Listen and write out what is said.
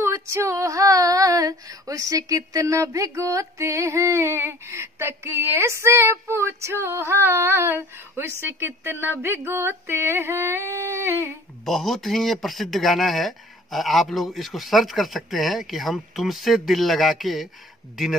पूछो हाल उसे कितना भिगोते हैं, तकिए से पूछो हाल उसे कितना भिगोते हैं। बहुत ही ये प्रसिद्ध गाना है, आप लोग इसको सर्च कर सकते हैं कि हम तुमसे दिल लगा के दिन।